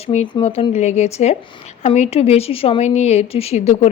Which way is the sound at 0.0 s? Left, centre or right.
Left.